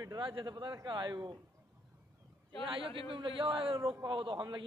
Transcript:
डरा जैसे पता नहीं कहाँ आए वो। यहाँ आइयो कि लग जाओ, अगर रोक पाओ तो हम लगी।